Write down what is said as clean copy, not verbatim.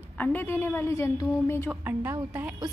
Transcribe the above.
अंडे देने वाले जंतुओं में जो अंडा होता है उस